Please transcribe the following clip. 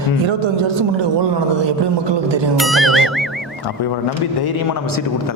25 வருஷம் முன்னாடி ஊழல் நடந்தது எப்படி மக்களுக்கு தெரியும் தலைவர்? அப்போ இவரை நம்பி தைரியமாக நம்ம சீட்டு கொடுத்தா.